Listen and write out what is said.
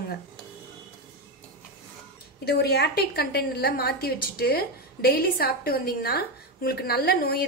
இதை ஒரு ஏர்டைட் கண்டெய்னரில் மாற்றி வச்சுட்டு டெய்லி சாப்பிட்டு வந்தீங்கன்னா உங்களுக்கு நல்ல நோய்.